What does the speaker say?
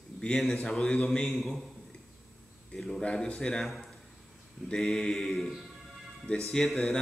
Viernes, sábado y domingo, el horario será de 7 de la